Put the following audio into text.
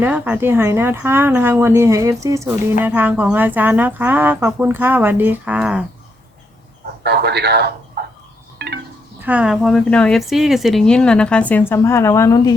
เด้อค่ะที่ให้แนวทางนะคะ วันนี้ให้ FC สวัสดีแนวทางของอาจารย์นะคะ ขอบคุณค่ะสวัสดีค่ะ ครับสวัสดีครับ ค่ะพอเป็นพี่น้อง FC ก็สิได้ยินแล้วนะคะ เสียงสัมภาษณ์ระหว่างนนทิ